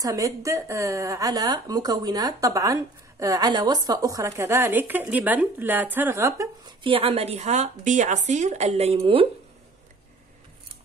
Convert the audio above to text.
تعتمد على مكونات، طبعا على وصفة أخرى كذلك لمن لا ترغب في عملها بعصير الليمون.